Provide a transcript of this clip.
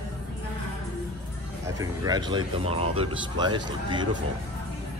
I have to congratulate them on all their displays. Look beautiful.